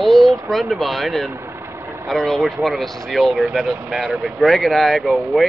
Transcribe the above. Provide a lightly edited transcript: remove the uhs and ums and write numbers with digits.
Old friend of mine, and I don't know which one of us is the older, that doesn't matter, but Greg and I go way